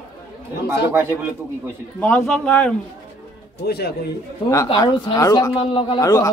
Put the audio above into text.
মাছো খাইছে বোলে, তোক কি কৈছিলে? মাছ নাই। কৈছে আকৌ ই। তোক আৰু 4 মান লগালে।